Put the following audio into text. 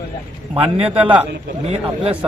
मान्यतेला मी आपल्या.